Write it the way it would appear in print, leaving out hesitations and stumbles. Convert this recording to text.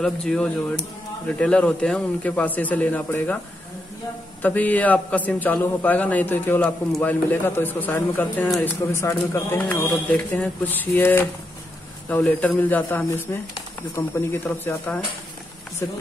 मतलब जियो जो रिटेलर होते हैं उनके पास से इसे लेना पड़ेगा, तभी ये आपका सिम चालू हो पाएगा, नहीं तो केवल आपको मोबाइल मिलेगा। तो इसको साइड में करते हैं, इसको भी साइड में करते हैं और अब देखते हैं कुछ ये लव लेटर मिल जाता है हमें इसमें, जो कंपनी की तरफ से आता है। इसे।